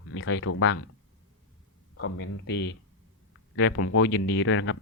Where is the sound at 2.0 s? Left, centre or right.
Left.